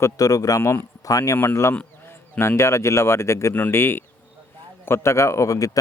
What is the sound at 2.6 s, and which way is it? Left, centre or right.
A man's voice, left.